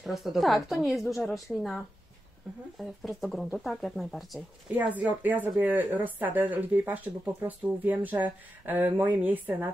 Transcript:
Prosto do gruntu. Tak, to nie jest duża roślina. Wprost do gruntu, tak, jak najbardziej. Ja zrobię rozsadę lwiej paszczy, bo po prostu wiem, że moje miejsce na